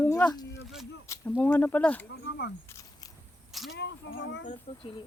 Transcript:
Namunga. Namunga na pala. Ano pala to, chili.